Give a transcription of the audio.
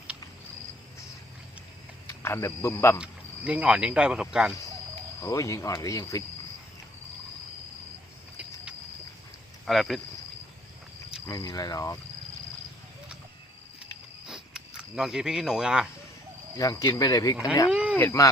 ทำแบบบึ้มบั่ม ยิ่งอ่อนยิ่งด้อยประสบการณ์ โอ้ยยิ่งอ่อนก็ยิ่งฟิต อะไรพริก ไม่มีอะไรหรอก นอนกินพริกขี้หนูยังอ่ะ ยังกินไปเลยพริกอันเนี้ยเผ็ดมาก